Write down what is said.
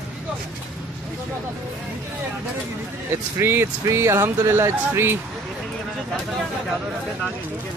It's free, it's free, Alhamdulillah, it's free.